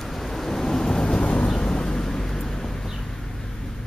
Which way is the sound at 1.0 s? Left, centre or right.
Left.